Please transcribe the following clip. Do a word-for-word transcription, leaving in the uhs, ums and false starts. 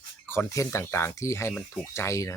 คอนเทนต์ต่างๆ ที่ให้มันถูกใจนะ